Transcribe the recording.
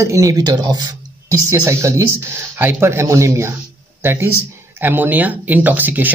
Inhibitor of TCA cycle is hyperammonemia, that is ammonia intoxication.